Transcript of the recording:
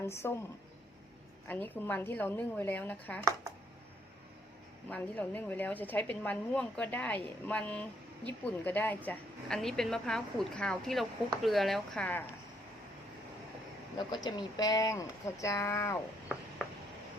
ส้ม อันนี้คือมันที่เรานึ่งไว้แล้วนะคะ มันที่เรานึ่งไว้แล้วจะใช้เป็นมันม่วงก็ได้ มันญี่ปุ่นก็ได้จ้ะ อันนี้เป็นมะพร้าวขูดขาวที่เราคลุกเกลือแล้วค่ะ แล้วก็จะมีแป้งข้าวเจ้า